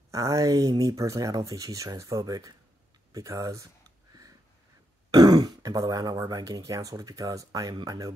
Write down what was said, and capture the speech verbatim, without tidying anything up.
I, me personally, I don't think she's transphobic because, and by the way, I'm not worried about getting canceled because I am, I know.